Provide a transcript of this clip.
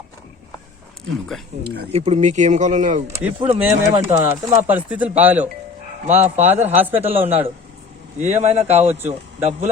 ఇప్పుడు మీకు ఏం కావాలన్నా? ఇప్పుడు మేమేమంటున్నాం అంటే మా పరిస్థితులు బాగలేవు. మా ఫాదర్ హాస్పిటల్లో ఉన్నాడు, ఏమైనా కావచ్చు, డబ్బులు.